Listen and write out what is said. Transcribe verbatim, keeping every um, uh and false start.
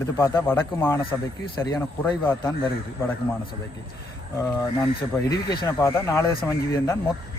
எடுத்து பார்த்தா வடக்கு மாகாண சபைக்கு சரியான குறைவாக தான் வருது. வடக்கு மாகாண சபைக்கு ஆஹ் நான் இப்போ எஜுகேஷனை பார்த்தா நாலு தசம் அஞ்சு வீதம் தான் மொத்த.